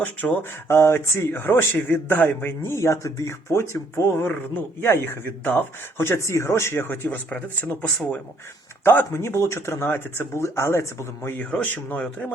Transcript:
Що ці гроші віддай мені, я тобі їх потім поверну. Я їх віддав, хоча ці гроші я хотів розпорядитися, ну, по-своєму. Так, мені було 14, але це були мої гроші, мною отримані.